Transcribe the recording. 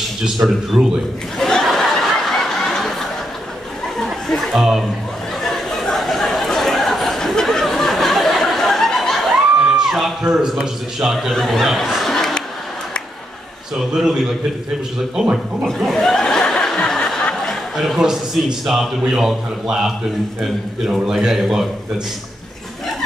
She just started drooling. And it shocked her as much as it shocked everyone else. So literally, like, hit the table, she's like, oh my God. And of course the scene stopped and we all kind of laughed and you know, we're like, hey, look, that's...